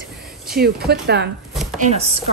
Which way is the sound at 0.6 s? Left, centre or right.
Right.